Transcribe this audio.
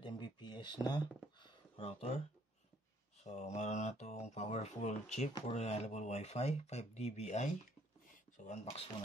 Mbps na router. So, meron na itong powerful chip for reliable Wi-Fi, 5 dBi. So, unbox muna.